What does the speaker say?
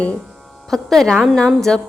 फक्त राम नाम जप.